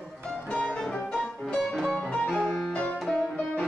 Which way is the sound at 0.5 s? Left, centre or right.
Centre.